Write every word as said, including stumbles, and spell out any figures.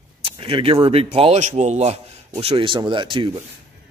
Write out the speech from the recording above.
I'm gonna give her a big polish. We'll, uh, we'll show you some of that too. But.